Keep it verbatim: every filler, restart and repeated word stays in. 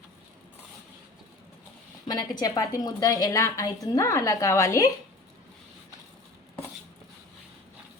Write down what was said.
మనకు చపాతీ ముద్ద ఎలా అవుతుందో అలా కావాలి.